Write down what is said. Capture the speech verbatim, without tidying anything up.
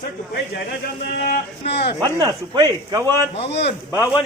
रुपये जायला जाणार. पन्नास रुपये, एकावन्न, बावन्न. बावन्न.